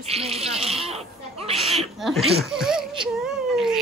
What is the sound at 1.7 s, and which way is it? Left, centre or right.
Chuckle, centre.